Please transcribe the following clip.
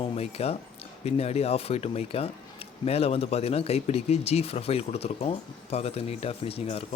மைக்கா, பின்னாடி of white மைக்கா. மேலே வந்து பார்த்திங்கன்னா கைப்பிடிக்கு ஜி ப்ரொஃபைல் கொடுத்துருக்கோம். பார்க்கறதுக்கு நீட்டாக ஃபினிஷிங்காக இருக்கும்.